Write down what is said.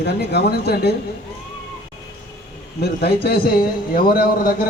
ఇవన్నీ గమనించండి. మీరు దయచేసి ఎవరెవరి దగ్గర.